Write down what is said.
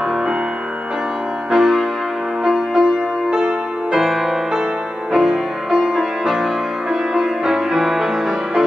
(no speech)